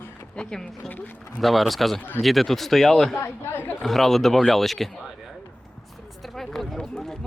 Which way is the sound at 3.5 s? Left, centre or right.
Left.